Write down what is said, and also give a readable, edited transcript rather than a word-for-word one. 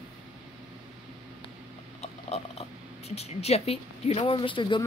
Jeffy, do you know where Mr. Goodman?